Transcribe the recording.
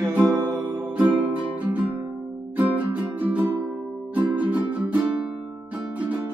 Go.